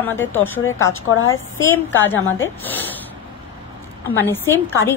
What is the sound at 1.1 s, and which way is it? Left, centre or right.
Speech, left.